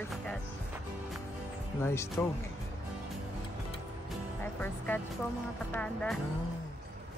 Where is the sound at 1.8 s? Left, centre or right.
Centre.